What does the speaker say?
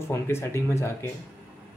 Phone की setting में जाके।